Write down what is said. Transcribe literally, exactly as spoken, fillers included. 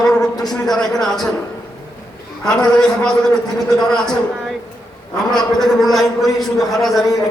উত্তরসূরি যারা এখানে আছেন, হাটহাজারী হেফাজতের নেতৃবৃন্দ যারা আছেন, আমরা আপনাদেরকে মূল্যায়ন করি। শুধু হাটহাজারী।